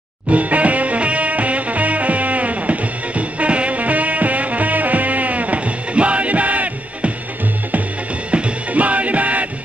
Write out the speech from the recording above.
Money Man! Money Man!